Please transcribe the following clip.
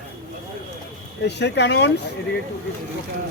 এই সেই কানন।